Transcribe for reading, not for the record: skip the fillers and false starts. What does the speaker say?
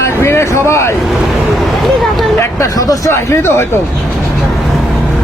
আসবি না সবাই, একটা সদস্য আসলেই তো হয়তো।